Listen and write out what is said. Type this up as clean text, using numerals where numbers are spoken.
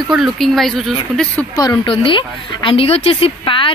కూడా looking wise చూసుకుంటే super ఉంటుంది. అండ్ ఇది వచ్చేసి.